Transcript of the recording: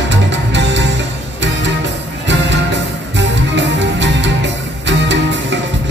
(no speech)